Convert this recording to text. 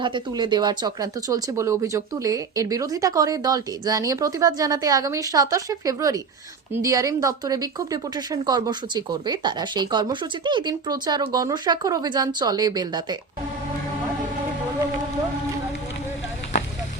হাতে তুলে দেওয়ার চক্রান্ত চলছে বলে অভিযোগ তুলে এর বিরোধিতা করে দলটি। জানিয়ে প্রতিবাদ জানাতে আগামী 27শে ফেব্রুয়ারি ডিআরএম দপ্তরে বিক্ষোভ ডেপুটেশন কর্মসূচি করবে তারা। সেই কর্মসূচিতে এদিন প্রচার ও গণস্বাক্ষর অভিযান চলে বেলদাতে।